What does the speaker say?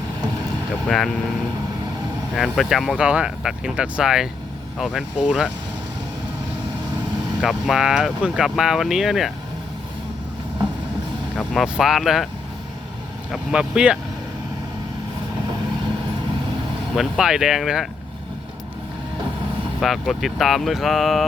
กับงานประจำของเขาฮะ ตักหินตักทรายเอาแผ่นปูนฮะ กลับมาเพิ่งกลับมาวันนี้เนี่ย กลับมาฟาดแล้วฮะ กลับมาเปี้ย เหมือนป้ายแดงเลยฮะ ฝากกดติดตามด้วยครับ